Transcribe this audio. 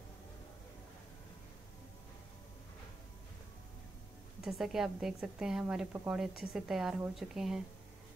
जैसा कि आप देख सकते हैं हमारे पकौड़े अच्छे से तैयार हो चुके हैं।